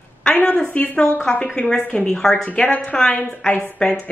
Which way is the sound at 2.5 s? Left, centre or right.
Left.